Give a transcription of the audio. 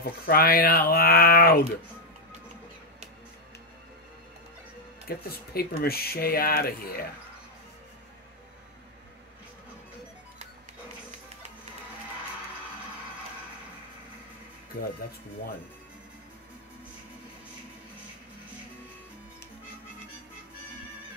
For crying out loud! Get this paper mache out of here. Good, that's one.